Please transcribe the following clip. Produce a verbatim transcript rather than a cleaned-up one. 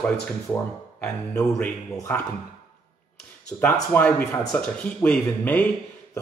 Clouds can form and no rain will happen. So that's why we've had such a heat wave in May.